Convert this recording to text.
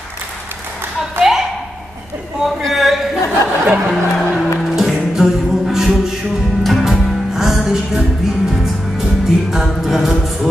Okay? Okay. En der Grundschull schon han ich kapeet, die andere han